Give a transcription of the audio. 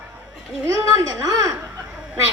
ನೀವ್ ಹಿಂಗಂದೇನು? ನಾ.